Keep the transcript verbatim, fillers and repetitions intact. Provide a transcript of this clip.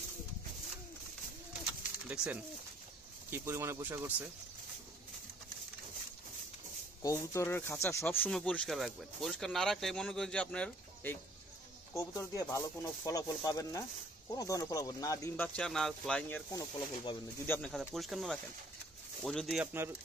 দেখছেন কি পরিমাণে পরিষ্কার করছে। কবুতরের খাঁচা সবসময় পরিষ্কার রাখবেন। পরিষ্কার না রাখলে মনে করেন যে আপনার এই কবুতর দিয়ে ভালো কোনো ফলাফল পাবেন না, কোনো ধরনের ফলাফল না, ডিম বাচ্চা না ফ্লাইং এর কোনো ফলাফল পাবেন না যদি আপনি খাঁচা পরিষ্কার না রাখেন। ও যদি আপনার।